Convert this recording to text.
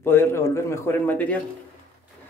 Poder revolver mejor el material.